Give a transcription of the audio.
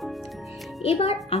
এবার।